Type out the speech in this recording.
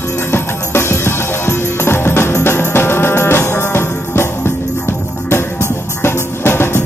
(no speech)